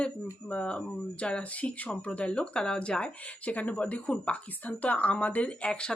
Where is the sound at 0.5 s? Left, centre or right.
Centre.